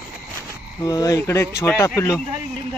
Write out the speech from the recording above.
बघा, इकडे एक छोटा पिल्लू.